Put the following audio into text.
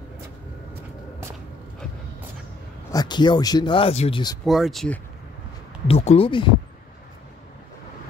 Aqui é o ginásio de esporte do clube.